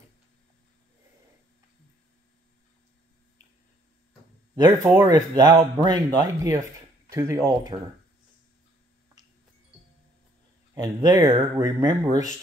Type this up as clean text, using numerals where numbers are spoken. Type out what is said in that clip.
Therefore, if thou bring thy gift to the altar, and there rememberest